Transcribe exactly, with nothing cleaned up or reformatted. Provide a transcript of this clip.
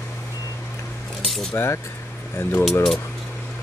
I'm gonna go back and do a little.